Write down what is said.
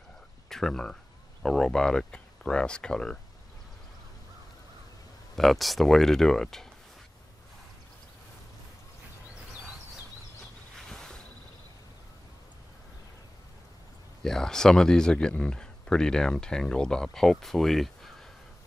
trimmer, a robotic grass cutter. That's the way to do it. Yeah, some of these are getting pretty damn tangled up. Hopefully